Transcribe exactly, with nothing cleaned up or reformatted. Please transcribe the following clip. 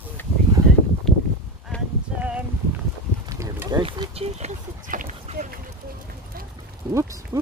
You know? And um, There we go. Whoops, whoops.